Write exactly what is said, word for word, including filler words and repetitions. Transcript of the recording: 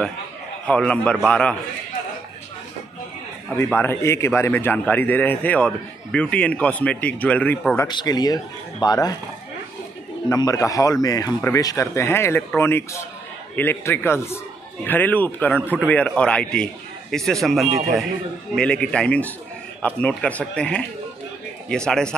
Hall number बारह, अभी बारह ए के बारे में जानकारी दे रहे थे और beauty and cosmetic jewellery products के लिए बारह नंबर का हॉल में हम प्रवेश करते हैं। इलेक्ट्रॉनिक्स, इलेक्ट्रिकल्स, घरेलू उपकरण, फुटवेयर और I T, इससे संबंधित है। मेले की टाइमिंग्स आप नोट कर सकते हैं। ये साढ़े सात।